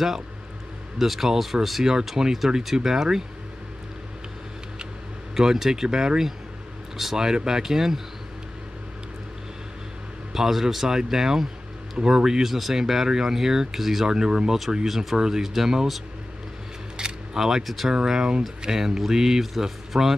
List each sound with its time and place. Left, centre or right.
0.9 s speech: centre
5.3 s speech: centre
10.3 s speech: centre
14.9 s speech: centre
16.9 s speech: centre
18.0 s speech: centre